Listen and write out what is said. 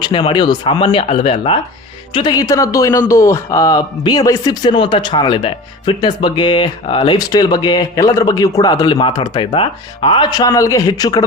ಯೋಚನೆ ಮಾಡಿ, ಅದು ಸಾಮಾನ್ಯ ಅಲ್ವೇ ಅಲ್ಲ. ಜೊತೆಗೆ ಈತನದ್ದು ಇನ್ನೊಂದು ಬೀರ್ ಬೈಸಿಪ್ಸ್ ಎನ್ನುವಂಥ ಚಾನಲ್ ಇದೆ. ಫಿಟ್ನೆಸ್ ಬಗ್ಗೆ, ಲೈಫ್ ಸ್ಟೈಲ್ ಬಗ್ಗೆ, ಎಲ್ಲದರ ಬಗ್ಗೆಯೂ ಕೂಡ ಅದರಲ್ಲಿ ಮಾತಾಡ್ತಾ ಇದ್ದ. ಆ ಚಾನಲ್ಗೆ ಹೆಚ್ಚು ಕಡಿಮೆ.